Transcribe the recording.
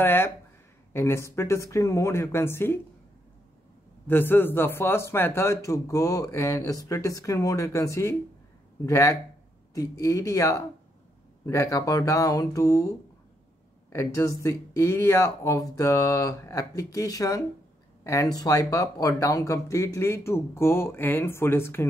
App in a split screen mode. You can see this is the first method to go in split screen mode. You can see drag the area, drag up or down to adjust the area of the application, and swipe up or down completely to go in full screen.